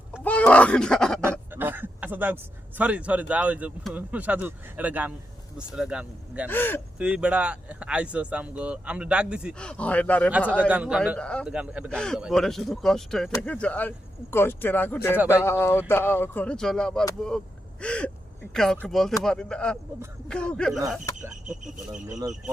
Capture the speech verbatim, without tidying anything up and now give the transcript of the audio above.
পাগলা হয় না। আচ্ছা যাক, সরি সরি, যা হয়েছে। সাজু, একটা গান, একটা গান গান তুই বেড়া আইসস, আমগো আমরা ডাক দিছি। হয় না রে ভাই, আচ্ছা গান গান হয় না। গান একটা গান গা ভাই। মনে শুধু কষ্ট হয়ে থেকে যায়, কষ্টের আগুনে আচ্ছা, ভাই। দাও দাও করে চলে আমার বুক। কাউকে বলতে পারি না, কাউকে না। মনের।